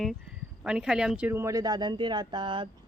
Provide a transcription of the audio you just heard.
आणि खाली आमचे रूमवाले दादा ते राहतात.